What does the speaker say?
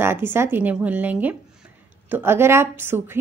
साथ ही साथ इन्हें भून लेंगे। तो अगर आप सूखी